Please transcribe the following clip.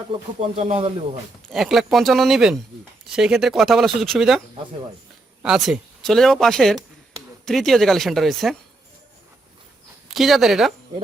1,55,000 নেবো ভাই। 1,55,000 নেবেন, সেই ক্ষেত্রে কথা বলার সুযোগ সুবিধা আছে ভাই। আছে। চলে যাবো পাশের তৃতীয় যে কালেকশনটা রয়েছে, কি জাতের এটা?